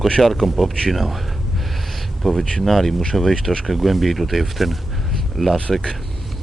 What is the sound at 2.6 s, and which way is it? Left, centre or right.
Speech, centre.